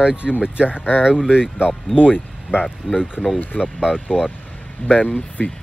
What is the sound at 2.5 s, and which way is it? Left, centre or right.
Speech, right.